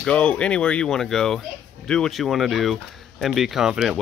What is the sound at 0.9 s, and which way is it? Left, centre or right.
Speech, centre.